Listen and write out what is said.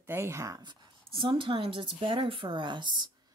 They have. Sometimes it's better for us.